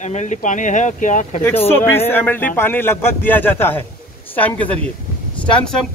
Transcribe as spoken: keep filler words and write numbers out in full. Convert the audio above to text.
M L D पानी है, क्या खर्चा? एक सौ बीस M L D पानी लगभग दिया जाता है स्टैम्प के जरिए। स्टैम्प से हम।